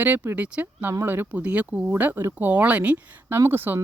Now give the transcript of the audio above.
ഇവരെ പിടിച്ച് നമ്മളൊരു പുതിയ കൂട്, ഒരു കോളനി നമുക്ക് സ്വന്തം.